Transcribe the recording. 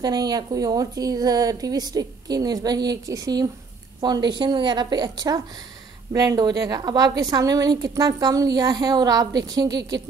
करें या कोई और चीज़, टीवी स्टिक की निस्बत ये किसी फाउंडेशन वगैरह पे अच्छा ब्लेंड हो जाएगा। अब आपके सामने मैंने कितना कम लिया है और आप देखें कि कितना।